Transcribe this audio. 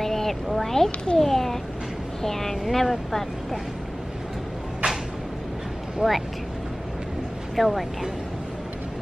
It right here. Here, I never put this. What? Don't look at me.